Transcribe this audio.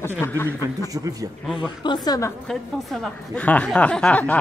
Parce qu'en 2022, je reviens. Pense à ma retraite, pense à ma retraite.